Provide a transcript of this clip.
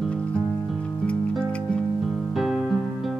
(no speech)